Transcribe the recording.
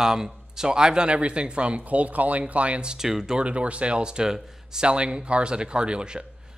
So I've done everything from cold calling clients to door-to-door sales to selling cars at a car dealership.